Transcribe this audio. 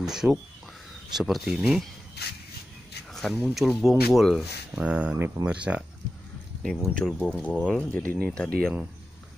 Busuk seperti ini akan muncul bonggol. Nah, ini pemirsa, ini muncul bonggol. Jadi ini tadi yang